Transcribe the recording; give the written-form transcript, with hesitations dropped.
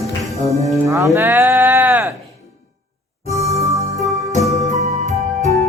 Amen. Amen.